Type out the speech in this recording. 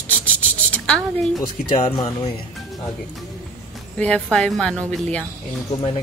आ गई। उसकी चार मानो ही है आगे। We have 5 मानो बिल्लियाँ। इनको मैंने।